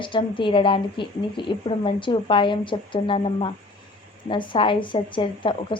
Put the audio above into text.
కష్టం తీరడానికి నీకు ఇప్పుడు మంచి ఉపాయం చెప్తున్నానమ్మా. నా సాయి సచ్చరిత ఒక.